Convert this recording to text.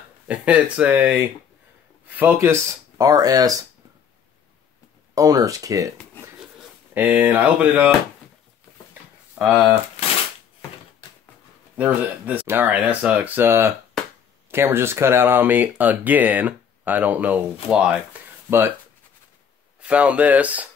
It's a Focus RS owner's kit. And I opened it up. There's this. All right, that sucks. Camera just cut out on me again. I don't know why, but found this.